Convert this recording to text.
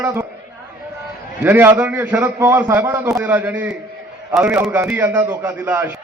ज्यांनी आदरणीय शरद पवार साहेबांना धोका दिला, ज्यांनी आदरणीय राहुल गांधी यांना धोका दिला.